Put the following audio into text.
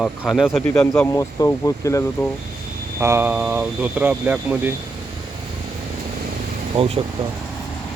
खाण्यासाठी त्यांचा मस्त उपयोग केला जातो. हा धोत्रा ब्लॅकमध्ये पाहू शकता.